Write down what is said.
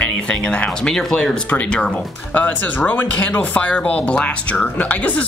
Anything in the house. I mean, your playroom is pretty durable. It says Roman Candle Fireball Blaster. I guess this